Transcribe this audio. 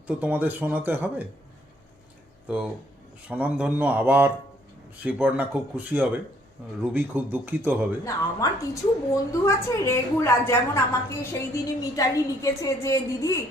তো তোমাদের শোনাতে হবে। তো স্বনামধন্য আবার শ্রীপর্ণা খুব খুশি হবে, রুবি খুব দুঃখিত হবে। না, আমার কিছু বন্ধু আছে রেগুলার, যেমন আমাকে সেই দিনই মিতালি লিখেছে যে দিদি